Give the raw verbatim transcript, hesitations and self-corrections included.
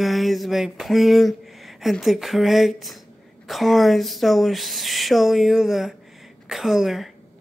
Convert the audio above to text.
Guys, by pointing at the correct cards that will show you the color.